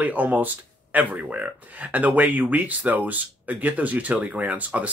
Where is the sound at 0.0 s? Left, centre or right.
Right.